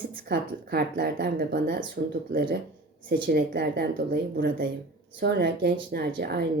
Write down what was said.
Basit kartlardan ve bana sundukları seçeneklerden dolayı buradayım. Sonra genç Naci aynı.